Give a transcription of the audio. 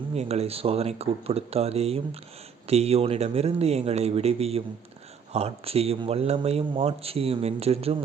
எங்களை சோதனைக்கு உட்படுத்தாதேயும், தீயோனிடமிருந்து எங்களை விடுவியும். ஆட்சியும் வல்லமையும் மாட்சியும் என்றென்றும்.